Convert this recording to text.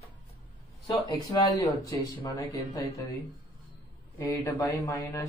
So X value వచ్చేసి మనకి ఎంత అవుతుంది? 8 by minus.